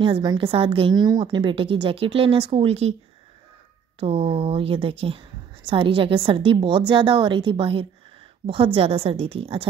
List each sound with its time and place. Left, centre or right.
0.0 s a woman's voice: centre
4.0 s a woman's voice: right